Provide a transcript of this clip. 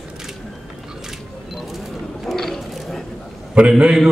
Primeiro.